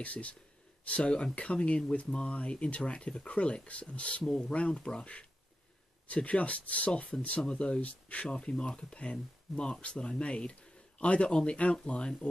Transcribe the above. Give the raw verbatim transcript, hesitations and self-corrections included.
So I'm coming in with my interactive acrylics and a small round brush to just soften some of those Sharpie marker pen marks that I made, either on the outline or